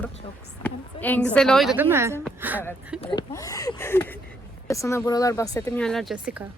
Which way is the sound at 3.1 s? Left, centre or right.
Centre.